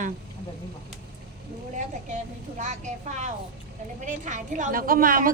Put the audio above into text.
รู้แล้วแต่แกมีธุระแกเฝ้าแต่เลยไม่ได้ถ่ายที่เรา เราก็มาเมื่อ